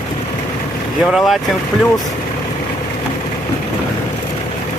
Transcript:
Євролайтінг Плюс.